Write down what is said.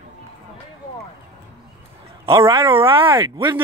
All right, all right. Win.